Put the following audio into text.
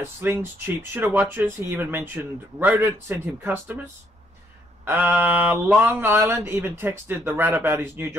Slings cheap shitter watches. He even mentioned Rodent sent him customers. Long Island even texted the rat about his new job.